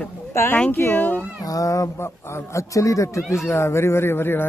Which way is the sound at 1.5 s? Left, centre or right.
Left.